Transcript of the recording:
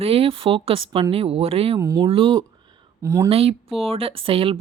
ஒரே ஃபோக்கஸ் பண்ணி ஒரே முழு முனைப்போடு.